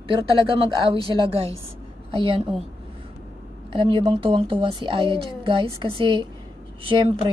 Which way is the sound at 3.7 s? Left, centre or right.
Right.